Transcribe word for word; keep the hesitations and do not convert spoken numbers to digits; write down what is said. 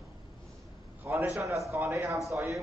خانه‌شان از خانه همسایه.